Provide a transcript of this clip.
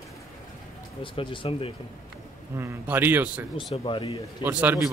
इसका जिस्म देख लो। भारी है उससे। उससे भारी है। और सर भी।